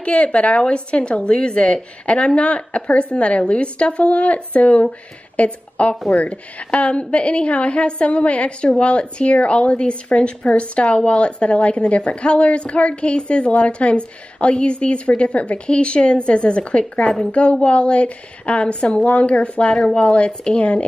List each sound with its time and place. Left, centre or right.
0.0 s a woman's voice: left
17.3 s a woman's voice: left
19.0 s a woman's voice: left
19.7 s a woman's voice: left